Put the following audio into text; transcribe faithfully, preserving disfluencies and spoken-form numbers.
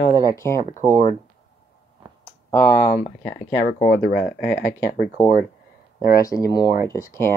Know that I can't record. Um, I can't. I can't record the rest. I, I can't record the rest anymore. I just can't.